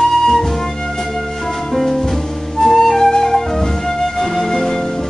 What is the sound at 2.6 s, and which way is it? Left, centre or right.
Flute, centre.